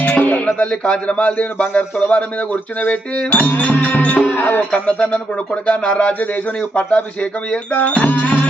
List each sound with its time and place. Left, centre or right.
0.0 s music: left
0.9 s speech: left
4.7 s speech: left
6.1 s speech: left